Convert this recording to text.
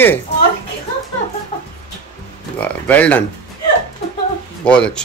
और क्या? Well done, बहुत अच्छा।